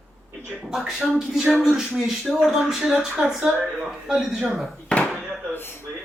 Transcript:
Akşam gideceğim görüşmeye işte. Oradan bir şeyler çıkarsa halledeceğim ben. İki ameliyat arasındayım.